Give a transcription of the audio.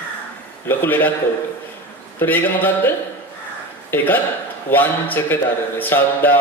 ලොකු ලෙඩක් ඕක. ඒතර ඒක මොකද්ද? ඒකත් වංචක ධර්ම. ශ්‍රද්ධා.